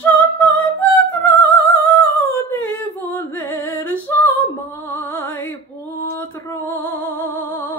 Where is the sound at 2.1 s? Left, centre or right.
Centre.